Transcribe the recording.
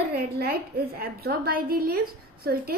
Red light is absorbed by the leaves, so it